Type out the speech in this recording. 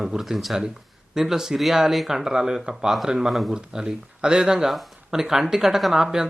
గుర్తించాలి. దీంట్లో సిరియాలి కండరాల యొక్క పాత్రని మనం గుర్తించాలి. అదేవిధంగా మన కంటి కటక నాభ్యంతర.